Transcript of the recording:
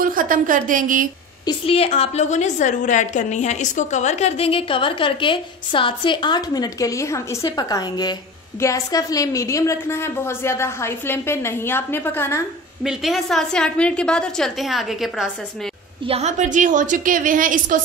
ख़त्म कर देंगी, इसलिए आप लोगों ने ज़रूर ऐड करनी है। इसको कवर कर देंगे। कवर करके 7 से 8 मिनट के लिए हम इसे पकाएंगे। गैस का फ्लेम मीडियम रखना है, बहुत ज़्यादा हाई फ्लेम पे नहीं आपने पकाना। मिलते हैं 7 से 8 मिनट के बाद और चलते हैं आगे के प्रोसेस में। यहाँ पर जी हो चुके हुए हैं, इसको।